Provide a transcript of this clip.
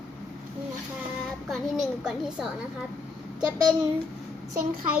นี่นะครับกล่องที่หนึ่งกับกล่องที่สองนะครับ จะเป็นเซนไค